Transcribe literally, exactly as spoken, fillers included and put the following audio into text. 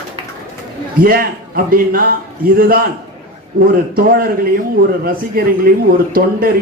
ஏன் அப்படின்னா இதுதான் ஒரு தோழர்களையும் ஒரு ரசிகர்களையும் ஒரு தொண்டரையும்.